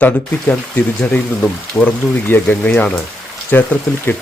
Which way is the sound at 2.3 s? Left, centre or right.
Left.